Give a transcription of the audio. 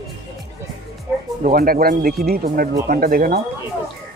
দোকানটা একবার আমি দেখিয়ে দিই, তোমরা দোকানটা দেখে নাও।